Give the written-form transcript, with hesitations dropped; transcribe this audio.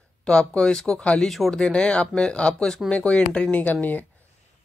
तो आपको इसको खाली छोड़ देना है, आपको इसमें कोई एंट्री नहीं करनी है।